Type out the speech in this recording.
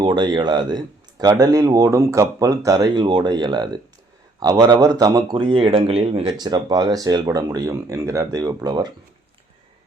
ஓட இயலாது. கடலில் ஓடும் கப்பல் தரையில் ஓட இயலாது. அவரவர் தமக்குரிய இடங்களில் மிகச் சிறப்பாக செயல்பட முடியும் என்கிறார் தெய்வப்புலவர்.